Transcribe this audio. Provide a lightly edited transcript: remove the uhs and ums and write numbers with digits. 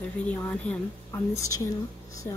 Video on him on this channel, so.